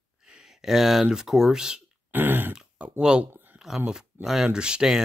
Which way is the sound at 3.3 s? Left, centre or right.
Right.